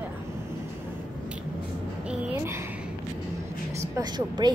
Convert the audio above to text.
And a special bracelet.